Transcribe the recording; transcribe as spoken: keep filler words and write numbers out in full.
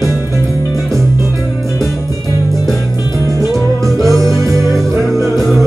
Oh, love me tender.